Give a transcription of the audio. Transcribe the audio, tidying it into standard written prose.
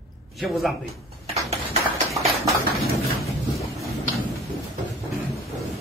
Je vous en prie.